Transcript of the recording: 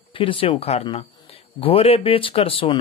फिर से उखाड़ना। घोड़े बेचकर सोना।